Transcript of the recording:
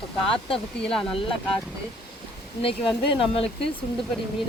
காற்றை பற்றியெல்லாம் நல்லா காற்று. இன்றைக்கி வந்து நம்மளுக்கு சுண்டுப்படி மீன்.